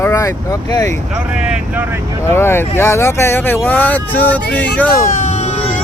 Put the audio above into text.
Alright, okay. Lauren, Lauren, you Alright, yan, okay. One, two, three, go!